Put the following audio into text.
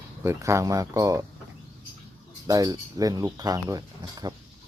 เปิดคางมาก็ได้เล่นลูกคางด้วยนะครับ